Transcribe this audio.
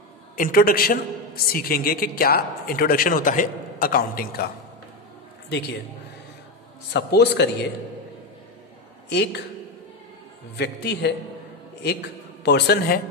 Introduction सीखेंगे कि क्या इंट्रोडक्शन होता है अकाउंटिंग का। देखिए, सपोज करिए एक व्यक्ति है, एक पर्सन है।